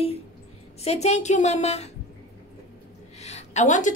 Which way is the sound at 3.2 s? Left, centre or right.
Left.